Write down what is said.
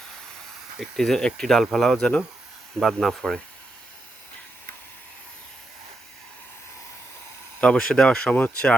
একটি ডালপালাও যেন বাদ না পড়ে। তো অবশ্যই দেওয়ার সময় হচ্ছে।